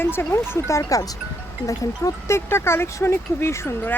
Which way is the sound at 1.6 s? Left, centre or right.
Left.